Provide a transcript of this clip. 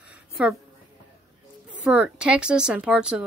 For Texas and parts of